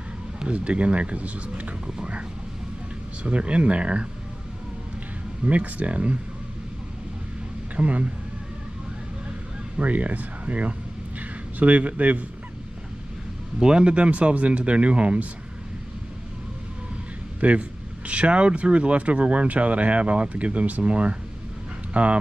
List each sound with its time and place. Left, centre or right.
0.4 s speech: right
3.3 s speech: right
5.4 s speech: right
7.7 s speech: right
9.8 s speech: right
13.6 s speech: centre
17.4 s speech: right